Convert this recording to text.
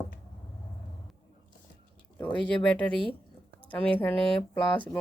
তো এই যে ব্যাটারি, আমি এখানে প্লাস এবং